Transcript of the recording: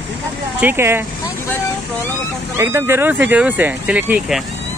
ठीक है, एकदम जरूर से, जरूर से। चलिए ठीक है।